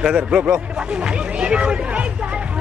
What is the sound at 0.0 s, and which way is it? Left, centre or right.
Speech, centre.